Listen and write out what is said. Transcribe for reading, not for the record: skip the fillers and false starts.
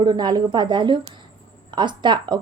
3, 4 పాదాలు, హస్త.